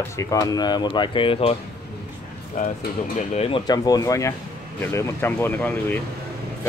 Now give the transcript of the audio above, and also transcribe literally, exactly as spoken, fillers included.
Chỉ còn một vài cây nữa thôi. À, sử dụng điện lưới một trăm vôn các bác nhé. Điện lưới một trăm vôn các bác lưu ý.